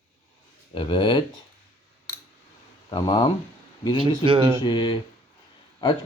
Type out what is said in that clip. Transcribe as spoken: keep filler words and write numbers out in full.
Evet. Tamam. Birinci süt Çıktı. dişi. Aç.